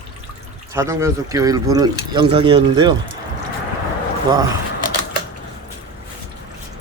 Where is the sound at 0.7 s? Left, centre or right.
Centre.